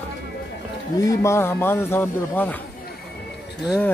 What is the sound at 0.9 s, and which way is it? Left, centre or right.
A man's voice, centre.